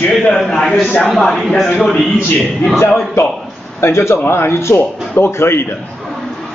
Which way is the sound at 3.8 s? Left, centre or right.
Left.